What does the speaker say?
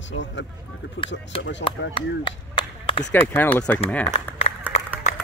So I could set myself back years. This guy kind of looks like Matt.